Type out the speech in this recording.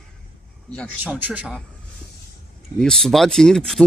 你想吃啥？你苏巴提，你的普通。